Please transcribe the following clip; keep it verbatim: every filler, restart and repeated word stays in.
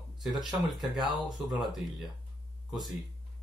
Setacciamo il cacao sopra la teglia, così.